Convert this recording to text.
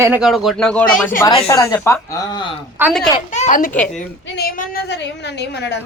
వెనకాడు కొట్టినా కూడా మంచి బరాయిస్తాడని చెప్పా. అందుకే అందుకే. నేను ఏమన్నా సరే ఏం నన్ను ఏమన్నాడు.